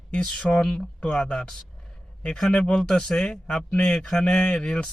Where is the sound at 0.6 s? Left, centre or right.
Centre.